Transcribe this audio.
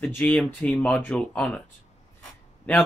the GMT module on it. Now,